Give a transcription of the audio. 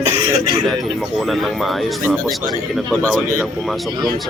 Hindi natin makunan ng maayos, mga boss, kasi pinagbabawal nilang pumasok doon sa